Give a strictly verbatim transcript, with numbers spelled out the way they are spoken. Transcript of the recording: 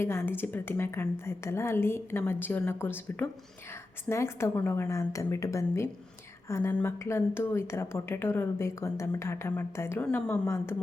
ಗಾಂಧೀಜಿ ಪ್ರತಿಮೆ ಕಾಣ್ತಾ ಇತ್ತಲ್ಲ, ಅಲ್ಲಿ ನಮ್ಮ ಅಜ್ಜಿಯವ್ರನ್ನ ಕೂರಿಸ್ಬಿಟ್ಟು ಸ್ನ್ಯಾಕ್ಸ್ ತೊಗೊಂಡೋಗೋಣ ಅಂತಂದ್ಬಿಟ್ಟು ಬಂದ್ವಿ. ನನ್ನ ಮಕ್ಕಳಂತೂ ಈ ಥರ ಪೊಟ್ಯಾಟೊ ರೋಲ್ ಬೇಕು ಅಂತಂದ್ಬಿಟ್ಟು ಹಠ ಮಾಡ್ತಾಯಿದ್ರು. ನಮ್ಮಮ್ಮ ಅಂತೂ.